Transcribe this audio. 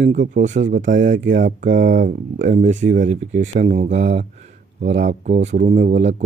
इनको प्रोसेस बताया कि आपका एम्बेसी वेरिफिकेशन होगा और आपको शुरू में बोला।